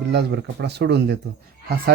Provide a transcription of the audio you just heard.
बिल्लासभर कपडा सोडून देतो. हा.